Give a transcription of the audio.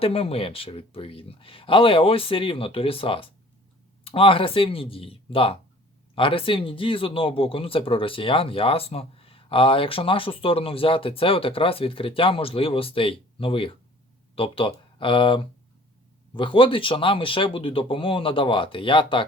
Менше, відповідно. Але ось все рівно Турісас. Ну, агресивні дії, да. Агресивні дії з одного боку, ну це про росіян, ясно. А якщо нашу сторону взяти, це от якраз відкриття можливостей нових. Тобто, виходить, що нам іще будуть допомогу надавати. Я так.